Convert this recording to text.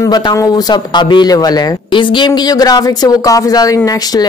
बताऊंगा वो सब अवेलेबल है। इस गेम की जो ग्राफिक्स है वो काफी ज्यादा नेक्स्ट।